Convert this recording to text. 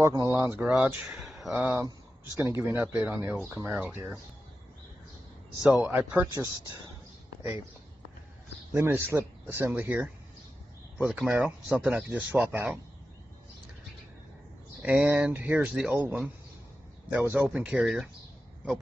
Welcome to Lon's Garage. Just going to give you an update on the old Camaro here. So I purchased a limited slip assembly here for the Camaro, something I could just swap out. And here's the old one that was open carrier.